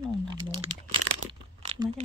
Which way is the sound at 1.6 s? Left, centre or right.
Centre.